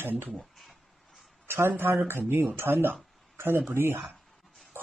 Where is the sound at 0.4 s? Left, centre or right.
Centre.